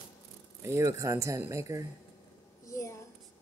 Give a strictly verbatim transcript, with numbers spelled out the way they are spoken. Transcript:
Are you a content maker? Yeah.